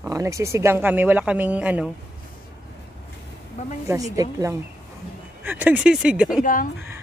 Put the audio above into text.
Oh, nagsisigang kami. Wala kaming ano, plastic lang. Nagsisigang. Sigang.